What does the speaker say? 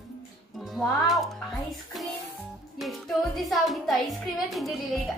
Wow, ice cream! ಎಷ್ಟೊಂದು ದಿವಸ ಆಗಿತ್ತು ಐಸ್ ಕ್ರೀಮೇ ತಿಂದಿರ್ಲಿಲ್ಲ. ಈಗ.